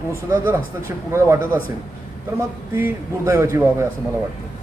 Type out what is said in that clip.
तो सुद्धा जर हस्तक्षेप कुणाला वाटत असेल तर मग ती दुर्दैवाची बाब आहे असं मला वाटतं.